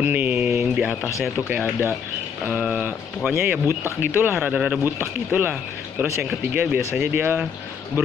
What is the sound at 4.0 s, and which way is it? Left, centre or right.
Speech, right.